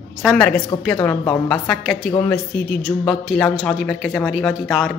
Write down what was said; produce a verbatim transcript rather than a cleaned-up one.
Sembra che è scoppiata una bomba, sacchetti con vestiti, giubbotti lanciati perché siamo arrivati tardi.